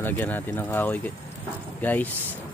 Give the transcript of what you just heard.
Lagyan natin ng kahoy, guys.